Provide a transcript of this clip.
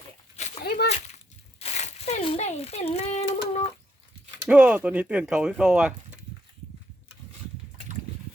ไอ้บ้า เต้นได้เต้นแน่เนาะมึงเนาะ โอ้ตัวนี้ตื่นเขาคือเขาว่ะ